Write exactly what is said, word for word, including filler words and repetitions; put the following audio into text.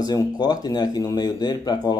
Fazer um corte, né, aqui no meio dele para colocar.